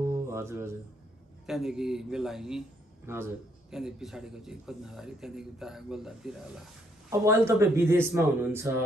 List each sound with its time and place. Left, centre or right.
0.0 s music: centre
1.4 s a man's voice: centre